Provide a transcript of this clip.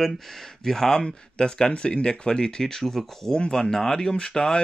Wir haben das Ganze in der Qualitätsstufe Chrom-Vanadium-Stahl.